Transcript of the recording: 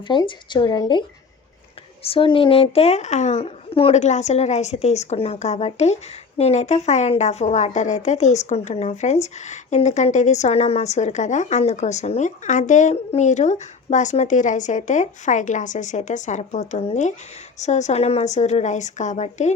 Friends చూడండి. So నేనైతే 3 గ్లాసుల రైస్ తీసుకున్నాను కాబట్టి నేనైతే 5.5 వాటర్ అయితే తీసుకుంటున్నాను ఫ్రెండ్స్. ఎందుకంటే ఇది సోనా మసూరి కదా, అందుకోసమే. అదే మీరు బాస్మతి రైస్ అయితే 5 గ్లాసెస్ అయితే సరిపోతుంది. సో సోనా మసూరి రైస్ కాబట్టి.